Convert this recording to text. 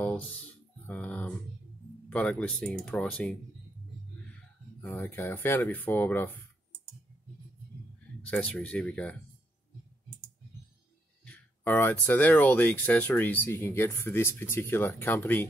Product listing and pricing. Okay, I found it before, but I've accessories, here we go. All right, so they're all the accessories you can get for this particular company.